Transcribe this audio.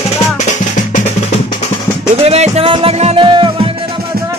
दुसरे बाई चला लग्नाले।